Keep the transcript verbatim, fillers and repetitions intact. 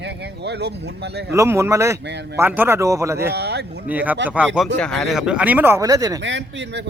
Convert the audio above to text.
แห้งๆโอ้ยลมหมุนมาเลย ล้มหมุนมาเลย แม่นแม่น ปานทอร์นาโดพอละที โอ้ยหมุน นี่ครับสภาพความเสียหายเลยครับอันนี้มันออกไปเลยทีนี่ แม่นปีนไป.